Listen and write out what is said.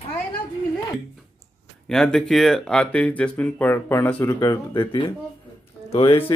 यहाँ देखिए आते ही जैस्मिन पढ़ना शुरू कर देती है। तो ऐसे।